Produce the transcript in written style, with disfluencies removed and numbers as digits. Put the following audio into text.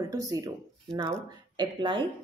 To 0. Now apply